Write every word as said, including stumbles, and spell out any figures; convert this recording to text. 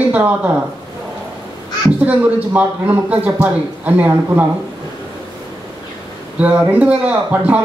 తర్వాత పుస్తకం గురించి మా రెండు ముక్కలు చెప్పాలి అని నేను అనుకున్నాను. రెండు వేల పద్నాలుగు.